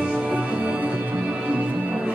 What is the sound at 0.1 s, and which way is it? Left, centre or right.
Music, right.